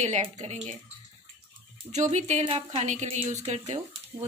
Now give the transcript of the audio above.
तेल ऐड करेंगे। जो भी तेल आप खाने के लिए यूज़ करते हो वो।